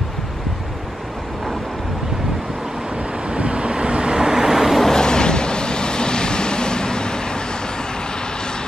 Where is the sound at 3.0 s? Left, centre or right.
Right; by 4.7 s centre.